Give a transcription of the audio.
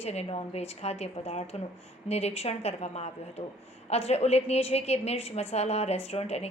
અને નોનવેજ ખાદ્ય પદાર્થોનું નિરીક્ષણ કરવામાં આવ્યું હતું. અત્રે ઉલ્લેખનીય છે કે મિર્ચ મસાલા રેસ્ટોરન્ટ અને